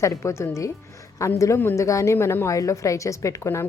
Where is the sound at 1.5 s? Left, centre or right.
Left.